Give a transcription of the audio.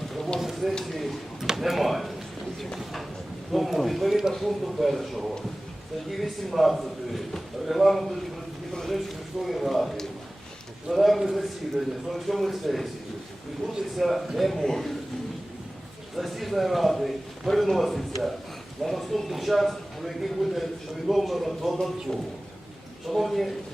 Роботи сесії немає. Тому відповідно пункту 1 статті 18 Регламенту Дніпродзержинської міської ради пленарне засідання 47-ї сесії відбутися не може. Засідання ради переноситься на наступний час, про який буде повідомлено додатково. Шановні